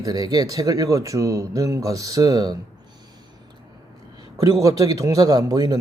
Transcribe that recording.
아이들에게 책을 읽어주는 것은, 그리고 갑자기 동사가 안 보이는.